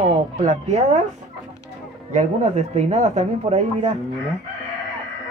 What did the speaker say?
Plateadas y algunas despeinadas también por ahí, mira. Sí, mira.